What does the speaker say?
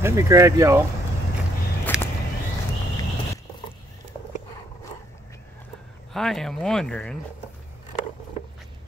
Let me grab y'all. I am wondering.